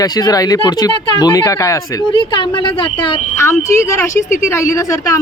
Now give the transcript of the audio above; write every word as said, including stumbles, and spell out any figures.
अशीच राहिली, पुढची भूमिका काय असेल? पुरी कामाला जातात. आमची जर अशी स्थिती राहिली ना सर, तर.